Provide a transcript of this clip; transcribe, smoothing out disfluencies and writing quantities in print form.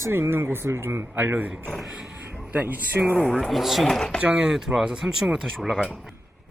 수 있는 곳을 좀 알려드릴게요. 일단 2층 입장에 들어와서 3층으로 다시 올라가요.